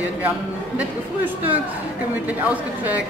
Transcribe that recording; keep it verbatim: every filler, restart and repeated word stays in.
Wir haben nett gefrühstückt, gemütlich ausgecheckt.